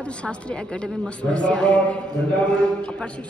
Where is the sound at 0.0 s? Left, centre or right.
Centre.